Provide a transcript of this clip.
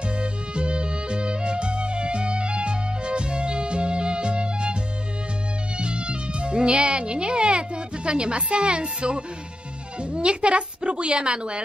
Nie, nie, nie, to nie ma sensu. Niech teraz spróbuje Manuel.